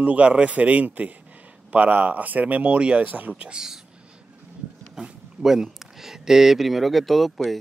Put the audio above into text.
Lugar referente para hacer memoria de esas luchas. Bueno, primero que todo, pues.